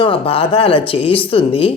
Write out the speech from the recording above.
ఆ బాధ అలా చేయిస్తుంది.